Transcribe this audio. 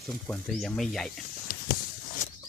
สมควรจะยังไม่ใหญ่